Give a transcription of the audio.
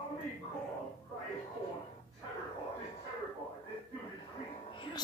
I mean, come on. That is called terrifying. It's terrifying. This dude is clean.